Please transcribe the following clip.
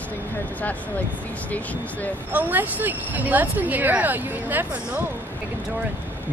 How there's actually like three stations there. Unless like you lived in the area, you would never know. Glendoran.